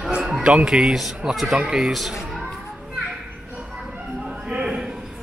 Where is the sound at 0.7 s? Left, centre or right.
Centre.